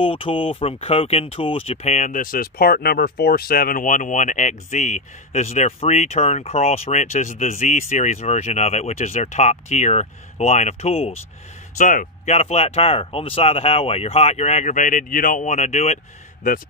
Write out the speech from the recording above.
Tool from Koken Tools Japan. This is part number 4711XZ. This is their free turn cross wrench. This is the Z series version of it, which is their top tier line of tools. So, got a flat tire on the side of the highway. You're hot, you're aggravated, you don't want to do it. The